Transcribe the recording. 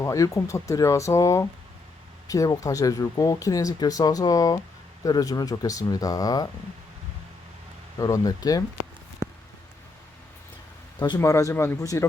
1콤 터뜨려서 피해복 다시 해주고 키린 스킬 써서 때려주면 좋겠습니다. 이런 느낌. 다시 말하지만 굳이.